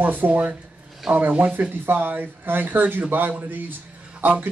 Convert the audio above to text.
4 at 155. I encourage you to buy one of these. Could